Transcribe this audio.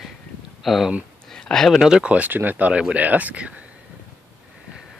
I have another question I thought I would ask.